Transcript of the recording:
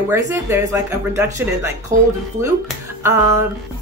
Wears it, there's like a reduction in like cold and flu.